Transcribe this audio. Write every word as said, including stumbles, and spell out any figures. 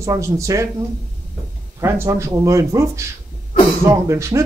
zwanzigsten zehnten dreiundzwanzig Uhr neunundfünfzig, sozusagen den Schnitt.